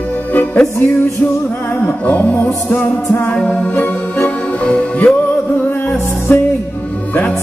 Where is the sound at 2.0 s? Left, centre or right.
Left.